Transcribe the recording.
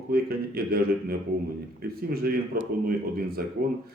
Покликані і одержують неоповнені. І всім же він пропонує один закон.